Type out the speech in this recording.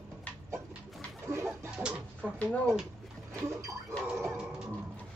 Fucking no.